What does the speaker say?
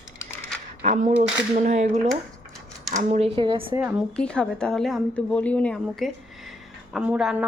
আম্মুর ওষুধ মনে হয় এগুলো আম্মু রেখে গেছে। আম্মু কী খাবে তাহলে? আমি তো বলিও নি আম্মুকে। আম্মু রান্না।